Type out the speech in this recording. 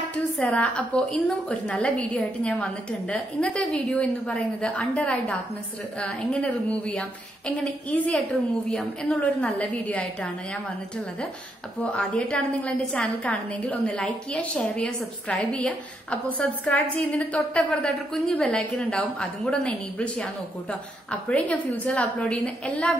To Sera. അപ്പോൾ ഇന്നും ഒരു നല്ല വീഡിയോ ആയിട്ട് ഞാൻ വന്നിട്ടുണ്ട്. ഇന്നത്തെ വീഡിയോ എന്ന് പറയുന്നത് under eye darkness എങ്ങനെ റിമൂവ് ചെയ്യാം, എങ്ങനെ ഈസി ആയിട്ട് റിമൂവ് ചെയ്യാം എന്നുള്ളൊരു നല്ല വീഡിയോ ആയിട്ടാണ് ഞാൻ വന്നിട്ടുള്ളത്. അപ്പോൾ ആദ്യമായിട്ടാണ് നിങ്ങൾ എന്റെ ചാനൽ കാണുന്നതെങ്കിൽ ഒന്ന് ലൈക്ക് ചെയ്യുക, ഷെയർ ചെയ്യുക, സബ്സ്ക്രൈബ് ചെയ്യുക. അപ്പോൾ സബ്സ്ക്രൈബ് ചെയ്യുന്നതിന് തൊട്ടപ്പുറത്തായിട്ട് കുഞ്ഞു ബെല്ലൈക്കൻ ഉണ്ടാവും, അതും കൂടെ ഒന്ന് എനേബിൾ ചെയ്യാൻ നോക്കൂ കേട്ടോ. അപ്പോഴേ ഞാൻ ഫ്യൂച്ചറിൽ അപ്ലോഡ് ചെയ്യുന്ന എല്ലാ